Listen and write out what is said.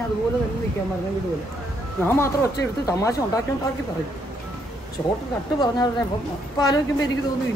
അതുപോലെ തന്നെ നിൽക്കാൻ മരണം വീട് പോലെ. ഞാൻ മാത്രം ഒച്ച എടുത്ത് തമാശ ഉണ്ടാക്കി ഉണ്ടാക്കി പറയും. ഷോർട്ട് കട്ട് പറഞ്ഞാൽ അപ്പം ആലോചിക്കുമ്പോൾ എനിക്ക് തോന്നുന്നു.